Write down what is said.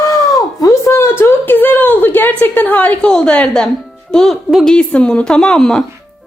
Bu sana çok güzel oldu. Gerçekten harika oldu Erdem. Bu giysin bunu, tamam mı?